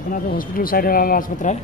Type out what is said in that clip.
अपना तो hospital side है लाल लाजपत राय।